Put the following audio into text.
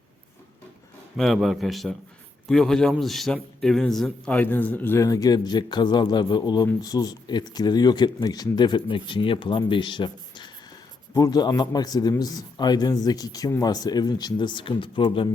Merhaba arkadaşlar. Bu yapacağımız işlem evinizin, ailenizin üzerine gelebilecek kazalar ve olumsuz etkileri yok etmek için, def etmek için yapılan bir işlem. Burada anlatmak istediğimiz, ailenizdeki kim varsa evin içinde sıkıntı, problem.